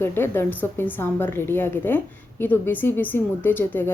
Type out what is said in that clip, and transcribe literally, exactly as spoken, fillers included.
ಗಡ್ಡೆ ದಂಟು ಸೊಪ್ಪಿನ ಸಾಂಬಾರು ರೆಡಿಯಾಗಿದೆ. ಇದು ಬಿಸಿ ಬಿಸಿ ಮುದ್ದೆ ಜೊತೆಗೆ.